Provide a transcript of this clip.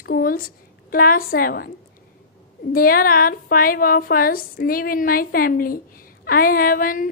Schools, Class 7. There are 5 of us live in my family. I have an